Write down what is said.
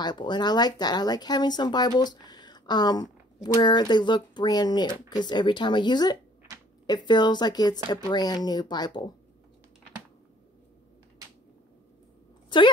Bible. And I like that. I like having some Bibles where they look brand new, because every time I use it, it feels like it's a brand new Bible.